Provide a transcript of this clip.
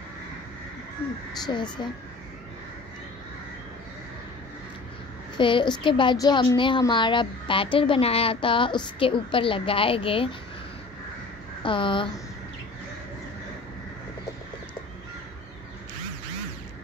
अच्छे से। फिर उसके बाद जो हमने हमारा बैटर बनाया था उसके ऊपर लगाए गए।